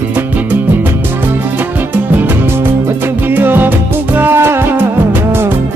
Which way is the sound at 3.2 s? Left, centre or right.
Right.